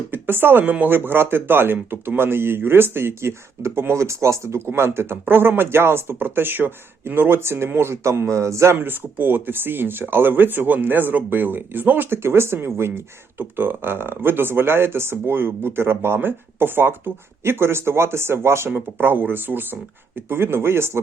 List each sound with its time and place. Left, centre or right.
0.1 s a sound: right
0.6 s speech: right
5.2 s a man's voice: right
8.7 s speech: right
17.4 s speech: right
18.7 s speech: right